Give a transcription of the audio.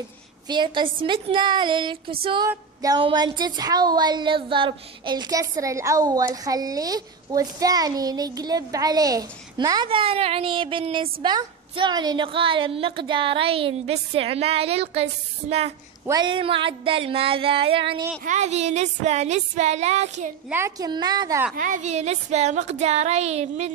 في قسمتنا للكسور دوما تتحول للضرب، الكسر الأول خليه والثاني نقلب عليه. ماذا نعني بالنسبة؟ تعني نقارن مقدارين باستعمال القسمة. والمعدل ماذا يعني؟ هذه نسبة لكن ماذا؟ هذه نسبة مقدارين من.